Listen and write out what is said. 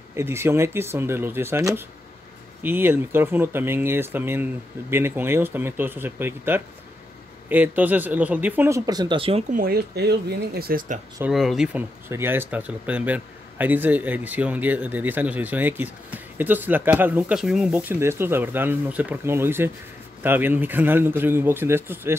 Edición X, son de los 10 años. Y el micrófono también viene con ellos, también todo esto se puede quitar. Entonces los audífonos, su presentación como ellos vienen es esta, solo el audífono sería esta, se lo pueden ver. Ahí dice edición de 10 años, edición X. Esta es la caja, nunca subí un unboxing de estos, la verdad no sé por qué no lo hice. Estaba viendo mi canal, nunca subí un unboxing de estos.